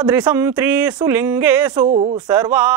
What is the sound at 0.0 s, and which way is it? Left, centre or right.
Speech, centre.